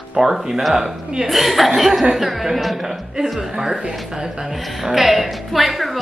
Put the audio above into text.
Barfing up. Yeah. Throwing up. Is what barfing. It sounded funny. Okay, point for